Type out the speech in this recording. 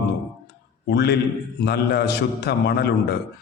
ഉള്ളിൽ നല്ല ശുദ്ധ മണലുണ്ട്.